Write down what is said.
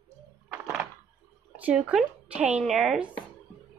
Two containers.